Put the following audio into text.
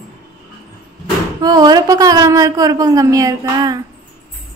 ஓ, ஒரு பக்கம் அகலமாக இருக்கு, ஒரு பக்கம் கம்மியாக இருக்கா?